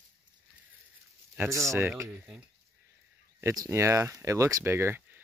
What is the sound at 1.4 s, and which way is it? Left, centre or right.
Speech, right.